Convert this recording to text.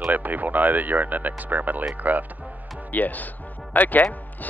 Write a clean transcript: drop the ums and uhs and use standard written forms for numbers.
Let people know that you're in an experimental aircraft. Yes. Okay.